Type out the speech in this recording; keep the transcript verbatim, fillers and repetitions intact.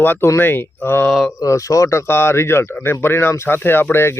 વાતો નહીં, સો ટકા રિઝલ્ટ અને પરિણામ સાથે આપણે.